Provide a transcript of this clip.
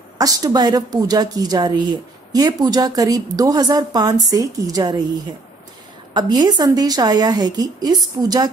अष्टभैरव पूजा की जा रही है। ये पूजा करीब 2005 से की जा रही है। अब ये संदेश आया है कि इस पूजा।